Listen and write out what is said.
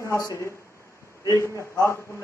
यहाँ से एक में हाथ ऊपर।